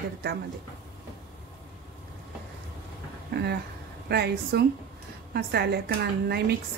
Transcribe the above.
എടുത്താൽ മതി. റൈസും മസാലയൊക്കെ നന്നായി മിക്സ്.